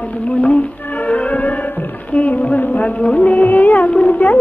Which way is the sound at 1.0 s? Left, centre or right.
Left.